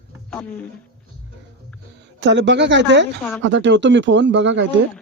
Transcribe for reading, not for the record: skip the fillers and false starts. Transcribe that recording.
चालेल, बघा काय ते. आता ठेवतो मी फोन, बघा काय ते.